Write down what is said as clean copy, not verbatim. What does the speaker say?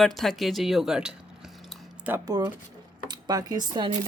থাকে যে ইয়োগার্ট। তারপর পাকিস্তানি।